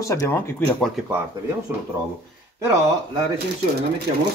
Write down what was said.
Forse abbiamo anche qui da qualche parte, vediamo se lo trovo. Però la recensione la mettiamo lo